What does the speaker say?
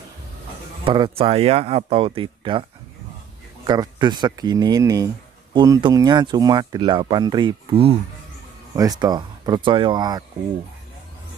Percaya atau tidak, kardus segini ini untungnya cuma 8.000. Wes toh, percaya aku.